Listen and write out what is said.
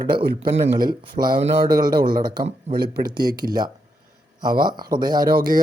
ഉൽപ്പന്നങ്ങളിൽ ഫ്ലേവനോയിഡുകളുടെ ഉള്ളടക്കം വെളിപ്പെടുത്തിയേക്കില്ല. അവ ഹൃദയാരോഗ്യ.